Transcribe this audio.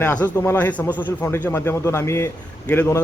आणि असंच तुम्हाला हे समर सोशल फाउंडेशनच्या माध्यमातून आम्ही गेले दोन